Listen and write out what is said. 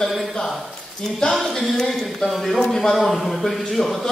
Alimentare. Intanto che diventano dei rompimaroni come quelli che ho io.